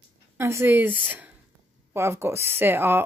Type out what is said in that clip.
This is what I've got set up.